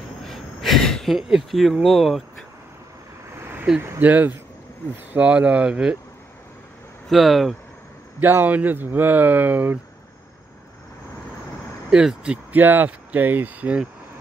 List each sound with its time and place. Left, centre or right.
0.2 s a sound: centre
1.3 s speech: centre
3.7 s speech: centre
4.0 s speech: right
7.1 s speech: centre
8.2 s speech: right
11.9 s speech: centre
12.5 s speech: right